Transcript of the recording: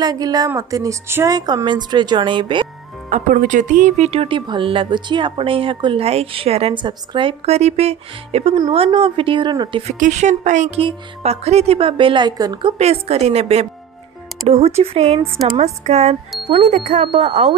ଲାଗିଲା ମୋତେ ନିଶ୍ଚୟ କମେଣ୍ଟସରେ ଜଣାଇବେ। ଆପଣଙ୍କୁ ଯଦି ଏ ଭିଡ଼ିଓଟି ଭଲ ଲାଗୁଛି, ଆପଣ ଏହାକୁ like, share and subscribe କରିବେ ଏବଂ ନୂଆ ନୂଆ ଭିଡ଼ିଓର ନୋଟିଫିକେସନ୍ ପାଇଁକି ପାଖରେ ଥିବା ବେଲ୍ ଆଇକନ୍କୁ ପ୍ରେସ୍ କରିନେବେ। ରହୁଛି ଫ୍ରେଣ୍ଡସ୍, ନମସ୍କାର। ପୁଣି ଦେଖା ହେବ ଆଉ।